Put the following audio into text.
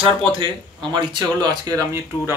আসার পথে আমার ইচ্ছে হলো আজকের আমি একটু।